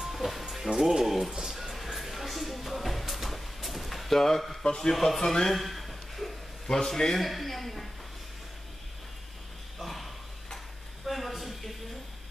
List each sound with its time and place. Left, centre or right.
0.1 s music: centre
0.7 s speech: centre
1.4 s music: centre
4.6 s speech: left
5.5 s a sound: centre
6.7 s speech: centre
7.2 s speech: centre
9.8 s a sound: centre